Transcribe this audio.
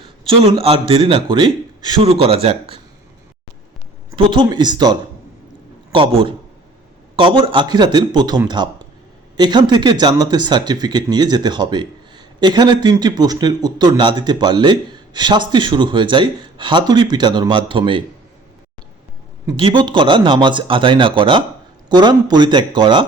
চলুন আর দেরি না করে শুরু করা যাক। প্রথম স্তর, কবর। কবর আখিরাতের প্রথম ধাপ। এখান থেকে জান্নাতের সার্টিফিকেট নিয়ে যেতে হবে। এখানে তিনটি প্রশ্নের উত্তর না দিতে পারলে শাস্তি শুরু হয়ে যায় হাতুড়ি পিটানোর মাধ্যমে। গীবত করা, নামাজ আদায় না করা, কোরআন পরিত্যাগ করা।